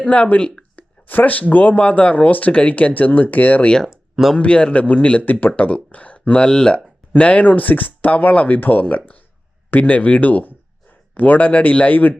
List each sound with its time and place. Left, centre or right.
0.0 s speech: left
0.8 s speech: left
3.8 s a sound: centre
4.4 s speech: left
5.2 s speech: left
5.5 s speech: left
7.2 s speech: left
7.4 s speech: left